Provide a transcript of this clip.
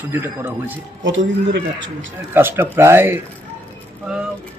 যেটা করা হয়েছে। কতদিন ধরে কাজ চলছে? কাজটা প্রায়